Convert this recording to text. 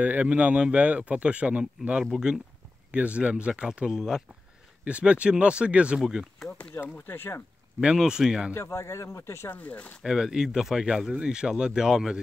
Emine Hanım ve Fatoş Hanımlar bugün gezilerimize katıldılar. İsmetciğim, nasıl gezi bugün? Çok güzel, muhteşem. Memnunsun yani. İlk defa geldim, muhteşem bir yer. Evet, ilk defa geldin. İnşallah devam edecek.